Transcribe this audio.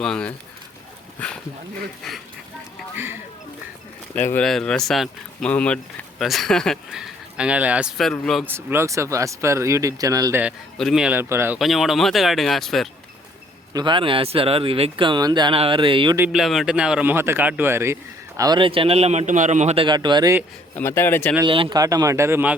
வாங்க. ரசான் முகமது ரசான் அங்கே as per vlogs of Asfar YouTube சேனலோட உரிமையாளர் போகிறார். கொஞ்சம் உங்களோட முகத்தை காட்டுங்க அஸ்பர். இங்கே பாருங்கள் அஸ்பர், அவருக்கு வெக்கம் வந்து, ஆனால் அவர் யூடியூப்பில் மட்டும்தான் அவரை முகத்தை காட்டுவார். அவரோட சேனலில் மட்டும் அவரை முகத்தை காட்டுவார். மற்ற கடை சேனல்லாம் காட்ட மாட்டார்.